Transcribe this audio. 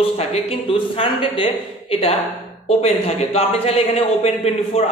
থাকে, কিন্তু সানডেতে এটা ওপেন থাকে। তো আপনি চাইলে এখানে ওপেন 24।